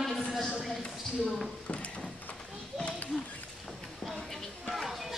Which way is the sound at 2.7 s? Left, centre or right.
Centre.